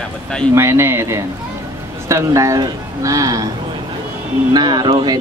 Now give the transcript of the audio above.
មែនទេទេស្ទឹងដែលណាណារោហេ។